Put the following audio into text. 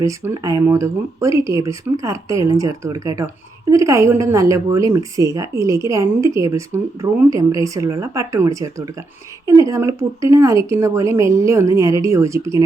Spoon അയമോദകവും 1 table spoon കറുത്ത എള്ളും ചേർത്ത് കൊടുക്കുക കേട്ടോ. എന്നിട്ട് കൈ കൊണ്ട് നല്ലപോലെ മിക്സ് ചെയ്യുക. ഇതിലേക്ക് 2 table spoon room ടെമ്പറേച്ചറിലുള്ള ബട്ടറും കൂടി ചേർത്ത് കൊടുക്കുക. എന്നിട്ട് നമ്മൾ പുട്ടിന് നനയ്ക്കുന്ന പോലെ മെല്ലെ ഒന്ന് ഞെരടി യോജിപ്പിക്കണം.